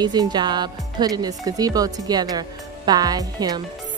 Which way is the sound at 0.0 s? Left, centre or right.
Centre.